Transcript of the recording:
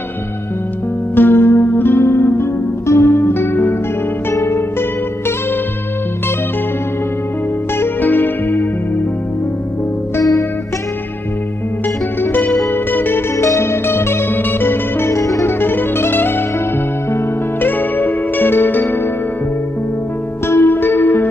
(no speech)